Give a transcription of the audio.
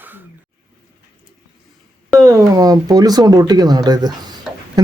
Police കൊണ്ട് ഒട്ടിക്കുന്ന കേട്ടോ ഇത്.